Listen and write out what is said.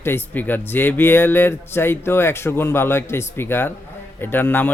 একটা speaker, JBL এর চাইতেও 100 গুণ ভালো একটা স্পিকার। এটার নাম।